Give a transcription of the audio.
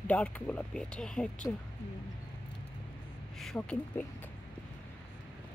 Dark গোলাপি, এটা একটু শকিং পিঙ্ক।